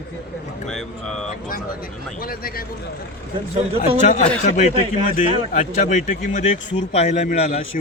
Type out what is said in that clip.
कुठलाही बोलणं झालेलं नाही. आजच्या बैठकीमध्ये एक सूर पाहायला मिळाला.